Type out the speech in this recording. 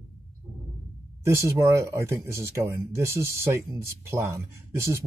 This is where I think this is going. This is Satan's plan. This is